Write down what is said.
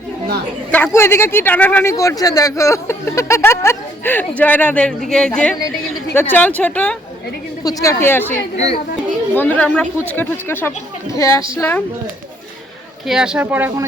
কাকু এদিকে কি টানাটানি করছে দেখো, জয়নাদের দিকে এই যে। তো চল ছোট, ফুচকা খেয়ে আসি। বন্ধুরা, আমরা ফুচকা টুচকা সব খেয়ে আসলাম। খেয়ে আসার পর এখন।